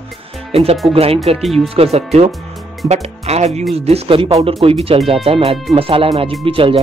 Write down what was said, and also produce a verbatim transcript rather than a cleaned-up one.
इन सबको ग्राइंड करके यूज़ कर सकते हो, but I have use this curry powder, कोई भी चल जाता है, मसाला मैजिक भी चल जाएगा।